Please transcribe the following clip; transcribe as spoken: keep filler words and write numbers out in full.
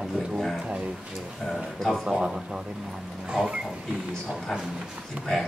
เปิดงาน ไทย Top Form กสทชเล่นงาน กอล์ฟของปี สองพันสิบแปด